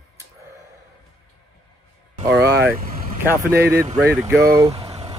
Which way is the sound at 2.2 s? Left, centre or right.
Centre.